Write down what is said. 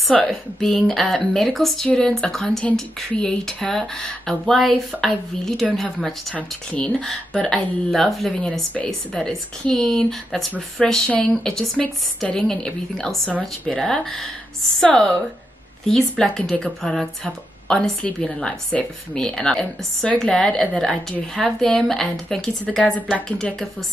So, being a medical student, a content creator, a wife, I really don't have much time to clean, but I love living in a space that is clean, that's refreshing. It just makes studying and everything else so much better. So these Black & Decker products have honestly been a lifesaver for me, and I am so glad that I do have them. And thank you to the guys at Black & Decker for